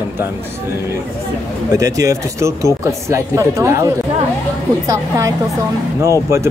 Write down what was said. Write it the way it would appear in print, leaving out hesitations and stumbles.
Sometimes, but that you have to still talk slightly bit louder. Put subtitles on. No, but the